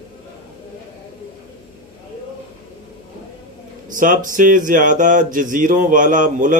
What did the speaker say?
सबसे ज़्यादा जजीरों वाला मुल्क।